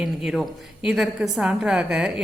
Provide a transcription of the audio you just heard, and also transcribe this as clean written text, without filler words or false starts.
என்கிறோம். இதற்கு சான்றாக.